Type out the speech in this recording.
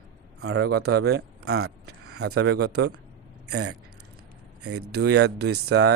18 কত হবে? 8, হাত হবে কত? 1। এই 2 আর 2 4।